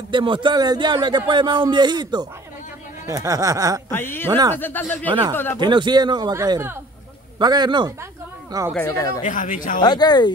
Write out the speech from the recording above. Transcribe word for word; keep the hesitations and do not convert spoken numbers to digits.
Demostrarle al diablo que puede más un viejito. Ahí Mona, representando al viejito. Mona, ¿tiene oxígeno o va a caer? ¿Va a caer, no? No, ok, ok, ok. Esa bicha hoy. Ok.